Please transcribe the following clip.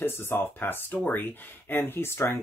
Pisses off Pastori, and he strangles.